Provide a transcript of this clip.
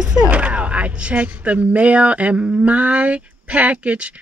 So wow, I checked the mail and my package